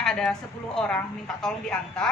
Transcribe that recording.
Ada 10 orang, minta tolong diantar.